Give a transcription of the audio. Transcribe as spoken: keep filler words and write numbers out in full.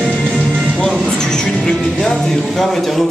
Корпус чуть-чуть припідняти і руками тягнути.